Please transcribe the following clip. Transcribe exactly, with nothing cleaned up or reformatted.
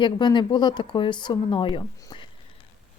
Якби не була такою сумною.